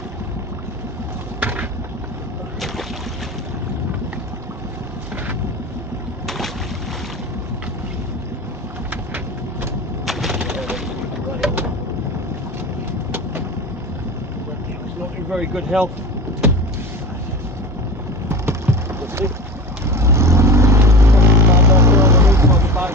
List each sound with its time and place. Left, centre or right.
1.4 s a sound: centre
6.2 s boat: centre
8.9 s vehicle: right
10.0 s bird: centre
15.3 s speech: centre
18.3 s a sound: right
19.9 s vehicle: right